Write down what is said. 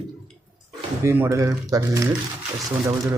B মডেলের paddle unit 8700।